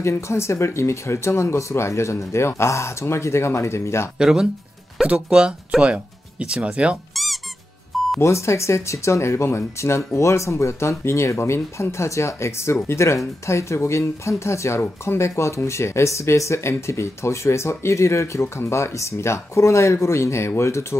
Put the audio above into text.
컨셉을 이미 결정한 것으로 알려졌는데요. 아, 정말 기대가 많이 됩니다. 여러분, 구독과 좋아요 잊지 마세요. 몬스타엑스의 직전 앨범은 지난 5월 선보였던 미니 앨범인 판타지아 X로 이들은 타이틀곡인 판타지아로 컴백과 동시에 SBS MTV 더쇼에서 1위를 기록한 바 있습니다. 코로나19로 인해 월드투어